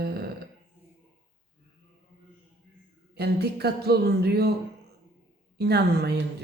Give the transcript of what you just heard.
Yani dikkatli olun diyor, inanmayın diyor.